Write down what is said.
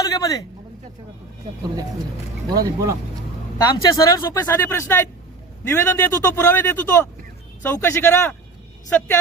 तालुक्यामध्ये. बोला बोला. तर आमचे सरळ सोपे साधे प्रश्न आहेत. निवेदन देत होतो, पुरावे देत होतो. चौकशी करा, सत्य.